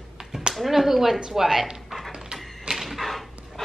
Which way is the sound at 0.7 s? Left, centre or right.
Centre.